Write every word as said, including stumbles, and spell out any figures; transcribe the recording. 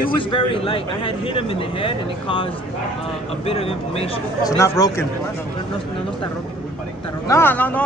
It was very light. I had hit him in the head and it caused uh, a bit of inflammation. So not broken. No, no, no está roto. Está roto. No, no, no.